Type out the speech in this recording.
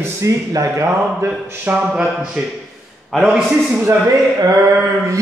Ici, la grande chambre à coucher. Alors ici, si vous avez un